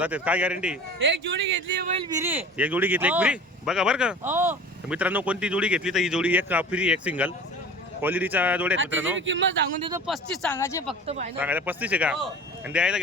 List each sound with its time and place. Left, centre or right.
0.0 s speech: centre
0.9 s speech: right
2.0 s a man's voice: centre
9.0 s speech: right
10.1 s speech: centre
11.0 s speech: right
11.3 s speech: centre